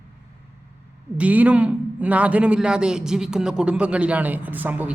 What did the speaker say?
ദീനും നാഥനുമില്ലാതെ ജീവിക്കുന്ന കുടുംബങ്ങളിലാണ് അത് സംഭവിക്കുന്നത്.